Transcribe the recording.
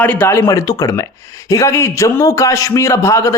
ದಾಳಿ ಮಾಡಿದ್ದು ಕಡಿಮೆ. ಹೀಗಾಗಿ ಜಮ್ಮು ಕಾಶ್ಮೀರ ಭಾಗದ.